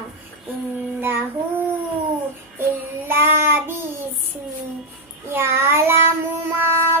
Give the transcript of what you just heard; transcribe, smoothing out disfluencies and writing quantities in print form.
ইনদাহু ইল্লা বিইজনি ইয়ালামু মা।